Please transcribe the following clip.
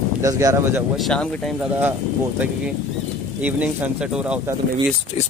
10-11 बजा हुआ है। शाम के टाइम ज़्यादा वो होता है क्योंकि इवनिंग सनसेट हो रहा होता है, तो मे बी इस